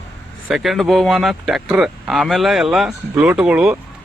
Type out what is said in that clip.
Second ಬಹುಮಾನ tractor, ಆಮೇಲೆ ಎಲ್ಲ ಬ್ಲೋಟ್ಗಳು.